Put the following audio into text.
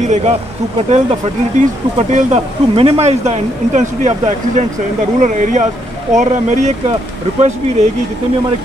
रहेगा to curtail the fatalities, to minimize the intensity of the accidents in the rural areas। और मेरी एक request भी रहेगी, जितने भी हमारे।